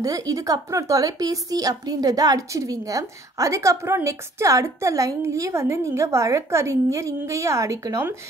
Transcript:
இதுக்கப்புறம் தொலைபேசி அப்படின்றத அடிச்சிடுவீங்க. அதுக்கப்புறம் நெக்ஸ்ட்டு அடுத்த லைன்லேயே வந்து நீங்கள் வழக்கறிஞர் இங்கேயே அடிக்கணும்.